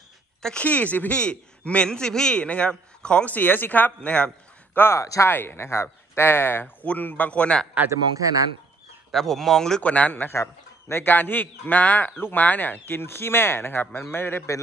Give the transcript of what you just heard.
ก็ขี้สิพี่เหม็นสิพี่นะครับของเสียสิครับนะครับก็ใช่นะครับแต่คุณบางคนอ่ะอาจจะมองแค่นั้น แต่ผมมองลึกกว่านั้นนะครับในการที่ม้าลูกม้าเนี่ยกินขี้แม่นะครับมันไม่ได้เป็น